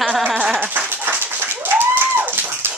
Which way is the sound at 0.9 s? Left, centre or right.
Right.